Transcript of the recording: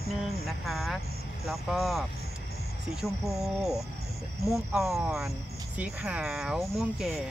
นึงนะคะ แล้วก็ สีชมพู ม่วงอ่อน สีขาว ม่วงแก่